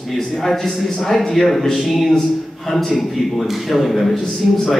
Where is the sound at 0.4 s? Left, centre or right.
Centre.